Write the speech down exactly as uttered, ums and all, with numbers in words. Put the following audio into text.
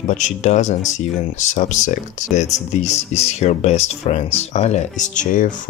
But she doesn't even suspect that this is her best friend. Alia is cheerful.